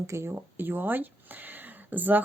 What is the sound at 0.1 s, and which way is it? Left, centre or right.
Speech, right.